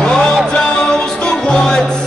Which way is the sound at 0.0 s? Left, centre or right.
Centre.